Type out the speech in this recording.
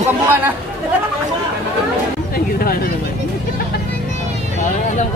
Bukan na. Ay, ginawa na naman. Parang alam.